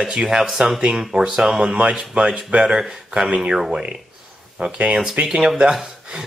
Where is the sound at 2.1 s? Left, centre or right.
Right.